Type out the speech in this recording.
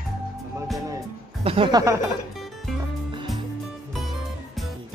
Bambang Channel.